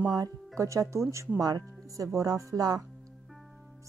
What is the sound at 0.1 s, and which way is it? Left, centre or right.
Speech, right.